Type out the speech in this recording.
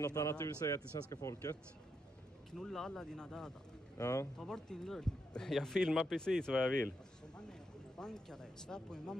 Något annat du vill säga till svenska folket? Knulla alla dina döda. Ja. Ta bort din lur. Jag filmar precis vad jag vill. Alltså mannen, jag kommer banka dig. Jag svär på min mamma.